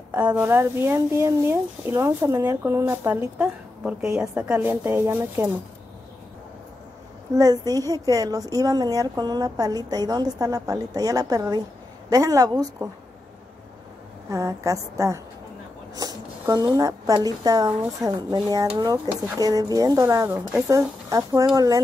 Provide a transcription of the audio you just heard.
A dorar bien, bien, bien. Y lo vamos a menear con una palita porque ya está caliente, ya me quemo. Les dije que los iba a menear con una palita. ¿Y dónde está la palita? Ya la perdí. Déjenla busco. Acá está. Con una palita vamos a menearlo que se quede bien dorado. Esto es a fuego lento.